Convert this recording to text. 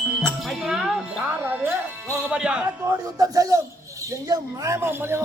மைத்துனா, யார் அது? யுத்தம் செய்தோம். எங்கே மாயமா மதியமா.